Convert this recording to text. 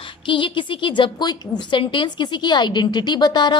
कि ये किसी की, जब कोई सेंटेंस किसी की आइडेंटिटी बता रहा।